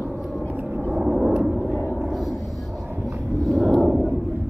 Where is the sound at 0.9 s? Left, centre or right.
Centre.